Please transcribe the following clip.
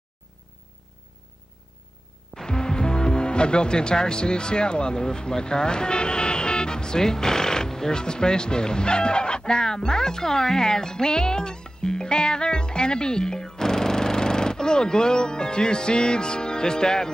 I built the entire city of Seattle on the roof of my car. See? Here's the Space Needle. Now, my car has wings, feathers, and a beak. A little glue, a few seeds, just add.